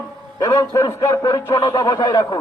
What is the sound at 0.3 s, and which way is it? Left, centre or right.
A man's voice, left.